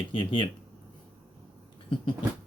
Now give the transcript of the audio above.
เฮียดเฮียด